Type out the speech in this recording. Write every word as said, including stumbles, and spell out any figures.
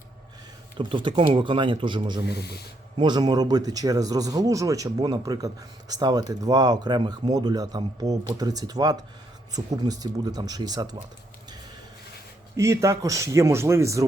Тобто в такому виконанні теж можемо робити. Можемо робити через розгалужувач або, наприклад, ставити два окремих модуля там, по, по тридцять ват, в сукупності буде там шістдесят ват. І також є можливість зробити.